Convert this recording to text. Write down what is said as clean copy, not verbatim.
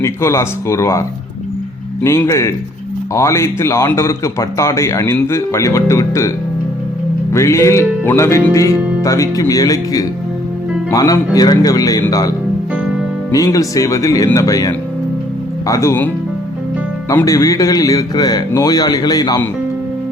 Nicholas கூறுவார், நீங்கள் ஆலயத்தில் ஆண்டவருக்கு பட்டாடை அணிந்து வழிபட்டுவிட்டு வெளியில் உணவின்றி தவிக்கும் ஏழைக்கு மனம் இறங்கவில்லை என்றால் நீங்கள் செய்வதில் என்ன பயன்? அதுவும் நம்முடைய வீடுகளில் இருக்கிற நோயாளிகளை நாம்